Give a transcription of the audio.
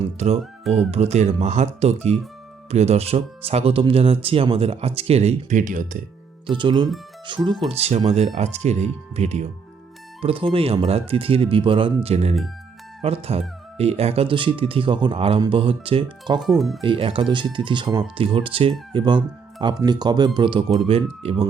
মন্ত্র ও ব্রতের মাহাত্ম্য কি? প্রিয় দর্শক, স্বাগতম জানাচ্ছি আমাদের আজকের এই ভিডিওতে। তো চলুন শুরু করছি আমাদের আজকের এই ভিডিও। প্রথমেই আমরা তিথির বিবরণ জেনে নিই, অর্থাৎ এই একাদশী তিথি কখন আরম্ভ হচ্ছে, কখন এই একাদশী তিথি সমাপ্তি ঘটছে এবং আপনি কবে ব্রত করবেন এবং